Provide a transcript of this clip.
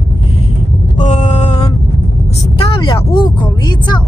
Stavlja u kolica.